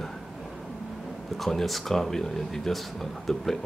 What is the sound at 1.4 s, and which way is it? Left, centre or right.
Speech, centre.